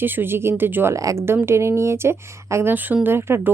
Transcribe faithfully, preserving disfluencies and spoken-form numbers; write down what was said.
সুজি কিন্তু জল একদম টেনে নিয়েছে, একদম সুন্দর একটা ডো.